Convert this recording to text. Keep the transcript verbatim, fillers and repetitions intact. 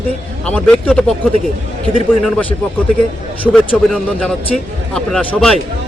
আমার ব্যক্তিগত পক্ষ থেকে, খিদিরপুর ইউনিয়নবাসীর পক্ষ থেকে শুভেচ্ছা অভিনন্দন জানাচ্ছি। আপনারা সবাই।